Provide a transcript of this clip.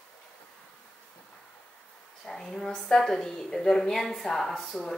Cioè, in uno stato di dormienza assurdo.